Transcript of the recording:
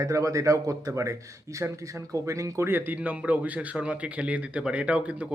হায়দ্রাবাদ এটাও করতে পারে। ঈশান কিষানকে ওপেনিং করিয়ে 3 নম্বরে অভিষেক শর্মাকে খেলিয়ে দিতে পারে, এটাও কিন্তু।